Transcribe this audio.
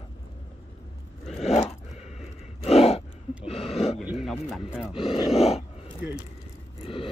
Giữ nóng lạnh phải không?